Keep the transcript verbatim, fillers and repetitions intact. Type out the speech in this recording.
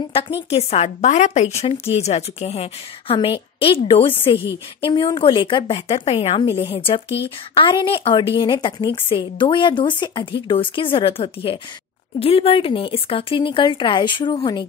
तकनीक के साथ बारह परीक्षण किए जा चुके हैं। हमें एक डोज से ही इम्यून को लेकर बेहतर परिणाम मिले हैं, जबकि आरएनए और डीएनए तकनीक से दो या दो से अधिक डोज की जरूरत होती है। गिलबर्ट ने इसका क्लिनिकल ट्रायल शुरू होने।